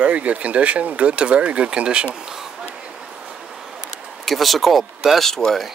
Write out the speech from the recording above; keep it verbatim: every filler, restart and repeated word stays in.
Very good condition, good to very good condition. Give us a call. Best way.